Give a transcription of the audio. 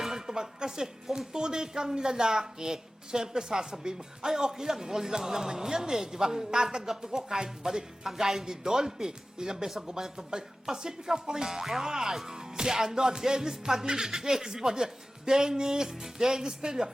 Kasi kung tunay kang lalaki, siyempre sasabihin mo, ay okay lang, role lang naman yan eh, di ba? Tatanggap ko kahit balik, kagaya ni Dolphy, ilang beses ang gumanap ng balik, Pacifica Pride, si ano, Dennis Padilla, Dennis Trillo.